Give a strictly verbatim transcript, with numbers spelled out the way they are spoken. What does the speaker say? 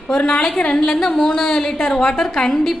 ஒரு நாளைக்கு ரெண்டுலேருந்து மூணு லிட்டர் வாட்டர் கண்டிப்பாக.